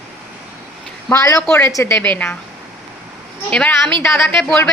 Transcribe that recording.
ভালো করেছে, দেবে না। এবার আমি দাদাকে বলবো।